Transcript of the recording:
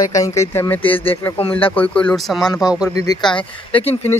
कहीं कहीं हमें तेज देखने को मिल रहा है, कोई कोई लोड समान भाव पर भी बिका है, लेकिन फिनिश।